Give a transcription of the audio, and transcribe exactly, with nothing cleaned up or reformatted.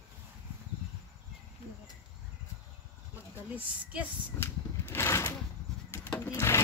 Magkaliskis. Hindi ba?